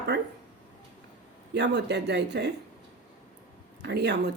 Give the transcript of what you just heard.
आपण या मोत्यात जायचं आहे आणि या मोत्यात.